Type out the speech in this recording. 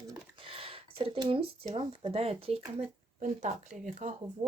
В середині місяця вам випадає трійка пентаклів, яка говорить.